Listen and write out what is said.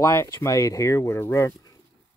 Latch made here with a rubber.